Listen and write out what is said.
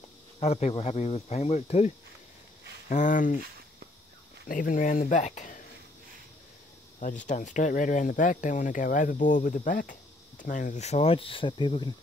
Other people are happy with the paintwork too. Even around the back. I just done straight red around the back, don't want to go overboard with the back. It's mainly the sides so people can